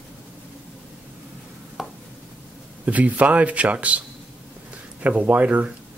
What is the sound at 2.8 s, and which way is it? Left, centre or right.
Speech, right.